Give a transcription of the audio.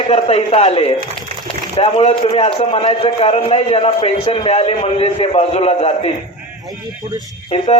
करता इथं आले. त्यामुळे तुम्ही असं म्हणायचं कारण नाही, ज्यांना पेन्शन मिळाली म्हणजे ते बाजूला जातील. इथं.